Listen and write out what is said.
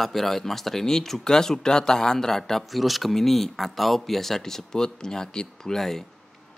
Cabai rawit master ini juga sudah tahan terhadap virus Gemini atau biasa disebut penyakit bulai.